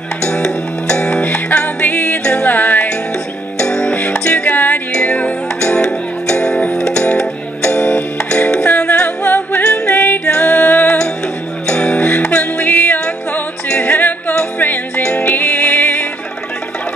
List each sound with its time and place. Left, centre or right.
0.2 s music: centre
3.5 s music: centre; by 9.6 s left
9.6 s music: centre
9.9 s music: left
10.2 s music: left